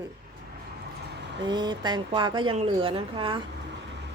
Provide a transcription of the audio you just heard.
นี่แตงกวาก็ยังเหลือนะคะ